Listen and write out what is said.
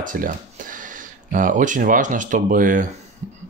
Очень важно, чтобы